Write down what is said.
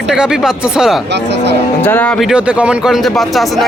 একটা গাভী বাচ্চা ছাড়া। বাচ্চা ছাড়া। যারা ভিডিওতে কমেন্ট করেন যে বাচ্চা আছে না।